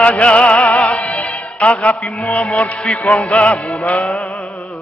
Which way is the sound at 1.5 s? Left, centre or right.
Left.